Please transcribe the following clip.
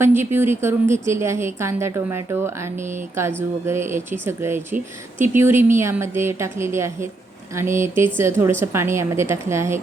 पण जी प्युरी करून घेतलेली आहे, कांदा, टोमॅटो आणि काजू वगैरे याची सगळ्याची ती प्युरी मी यामध्ये टाकलेली आहे आणि तेच थोडंसं पाणी यामध्ये टाकलं आहे.